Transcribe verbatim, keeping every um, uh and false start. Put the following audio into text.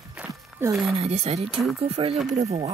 Lola and I decided to go for a little bit of a walk.